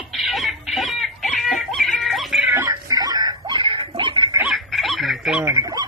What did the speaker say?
หนึ่งแต้ม